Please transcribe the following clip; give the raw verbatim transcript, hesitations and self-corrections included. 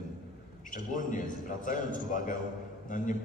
Szczególnie zwracając uwagę na